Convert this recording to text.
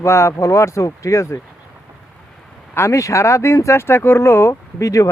বা ফলোয়ার্স হোক, ঠিক আছে, আমি সারাদিন চেষ্টা করলেও ভিডিও।